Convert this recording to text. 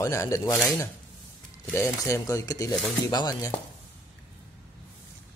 Nè, anh định qua lấy nè. Thì để em xem coi cái tỷ lệ bao nhiêu báo anh nha.